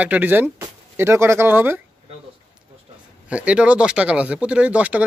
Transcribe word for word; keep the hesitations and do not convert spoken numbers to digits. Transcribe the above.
একটা ডিজাইন, এটার কটা কালার হবে? হ্যাঁ, এটারও দশটা কালার আছে, প্রতিটারই দশটা করে।